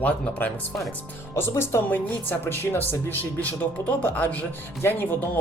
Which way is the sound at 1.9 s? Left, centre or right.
Left.